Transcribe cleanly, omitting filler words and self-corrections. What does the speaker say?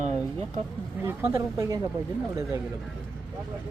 एका म्हणजे 15 रुपये घ्यायला पाहिजे ना एवढ्या जागेला.